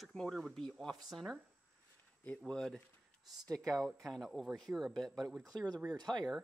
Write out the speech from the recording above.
Electric motor would be off center. It would stick out kind of over here a bit, but it would clear the rear tire.